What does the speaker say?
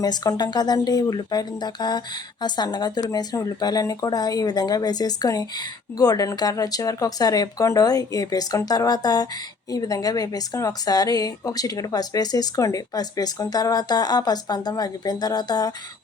వేసుకుంటాం కదండి ఉల్లిపాయలు. ఇందాక ఆ సన్నగా తురిమేసిన ఉల్లిపాయలన్నీ కూడా ఈ విధంగా వేసేసుకొని గోల్డెన్ కలర్ వచ్చే వరకు ఒకసారి వేపుకోండి. వేపేసుకున్న తర్వాత ఈ విధంగా వేపేసుకొని ఒకసారి ఒక చిటికెడు పసుపు వేసేసుకోండి. పసుపు వేసుకున్న తర్వాత ఆ పసుపు అంతా మగ్గిపోయిన తర్వాత.